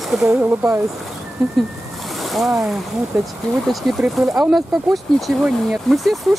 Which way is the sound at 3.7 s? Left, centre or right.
Centre.